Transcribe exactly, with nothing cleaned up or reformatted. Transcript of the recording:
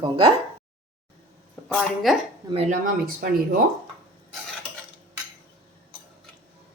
பாருங்கள், நம்ம எல்லாமே மிக்ஸ் பண்ணிடுவோம்.